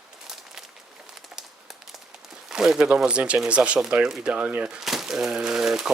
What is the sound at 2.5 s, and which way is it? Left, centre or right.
Speech, centre.